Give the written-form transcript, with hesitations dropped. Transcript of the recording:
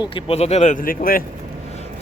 Позвонили, відвлікли.